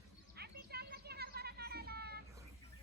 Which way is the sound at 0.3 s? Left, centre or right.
Right.